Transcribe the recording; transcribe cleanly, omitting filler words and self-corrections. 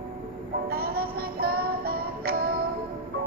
I left my girl back home.